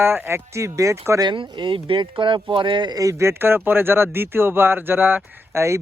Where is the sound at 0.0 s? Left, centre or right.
Right.